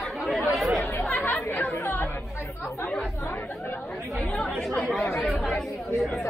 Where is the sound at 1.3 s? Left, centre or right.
Left.